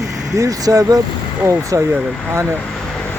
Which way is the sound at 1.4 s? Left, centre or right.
Right.